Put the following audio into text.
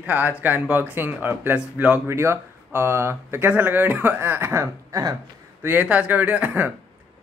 था आज का अनबॉक्सिंग और plus vlog video. तो कैसा लगा वीडियो? तो ये था आज का वीडियो।